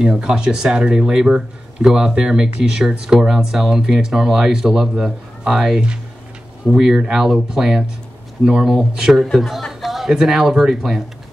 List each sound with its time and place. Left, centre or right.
0.0 s speech: centre
9.7 s speech: centre